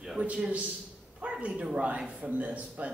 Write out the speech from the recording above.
which is partly derived from this, but.